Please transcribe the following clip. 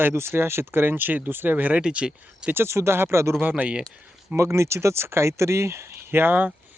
आहे दुसऱ्या शेतकऱ्यांचे, दुसऱ्या व्हेरायटीचे, त्याच्यातसुद्धा हा प्रादुर्भाव नाही आहे. मग निश्चितच काहीतरी ह्या.